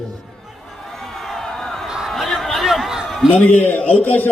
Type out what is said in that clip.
ನನಗೆ ಅವಕಾಶ.